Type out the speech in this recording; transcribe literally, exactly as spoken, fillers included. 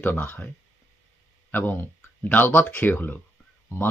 না হয় এবং ডাল ভাত খেয়ে হলেও।